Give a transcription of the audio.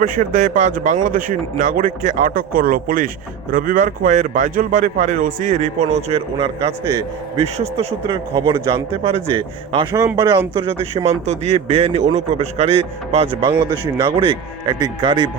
প্রবেশের দায়ে 5 বাংলাদেশি নাগরিককে আটক করল পুলিশ। রবিবার খোয়াইয়ের বাইজলবাড়ি ফাঁড়ির ওসি রিপন ওচের ওনার কাছে বিশ্বস্ত সূত্রের খবর জানতে পারে যে আশারামবাড়ি আন্তর্জাতিক সীমান্ত দিয়ে বেআইনি অনুপ্রবেশকারী 5 বাংলাদেশি নাগরিক একটি গাড়ি।